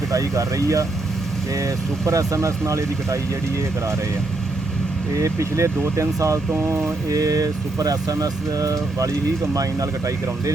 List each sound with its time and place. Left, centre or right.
0.1 s speech: right
5.1 s speech: right
6.7 s mantra: right